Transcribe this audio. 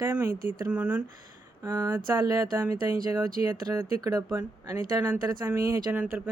काय माहिती. तर म्हणून चाललो आहे आता आम्ही ताईंच्या गावची यात्रा तिकडं पण. आणि त्यानंतरच आम्ही ह्याच्यानंतर पण.